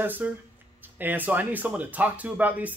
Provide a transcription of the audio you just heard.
And so I need someone to talk to about these.